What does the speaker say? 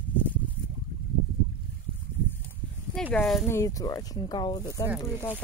那边那一撮挺高的，但不知道。